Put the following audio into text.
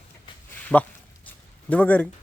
ബാ, ഇതുമ്പോ കയറി.